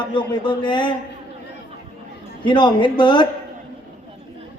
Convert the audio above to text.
ยกไปเบิ่งแหน่ พี่น้องเห็นเบิด